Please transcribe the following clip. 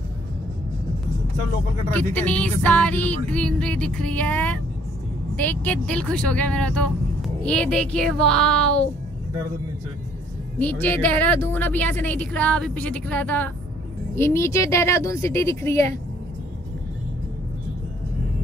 सब लोकल का ट्रैफिक है। कितनी सारी ग्रीनरी दिख रही है, देख के दिल खुश हो गया मेरा तो। ये देखिए, वाओ, देहरादून नीचे, नीचे देहरादून। अभी यहाँ से नहीं दिख रहा, अभी पीछे दिख रहा था। ये नीचे देहरादून सिटी दिख रही है।